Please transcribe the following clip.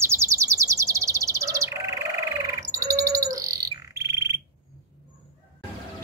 (no speech)